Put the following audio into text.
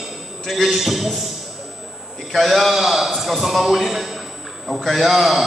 Tenge djitukufu. Ikaya, tsika usamba bolime, au kaya,